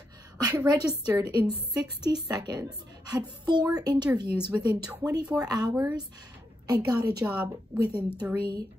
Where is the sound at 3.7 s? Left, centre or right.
Centre.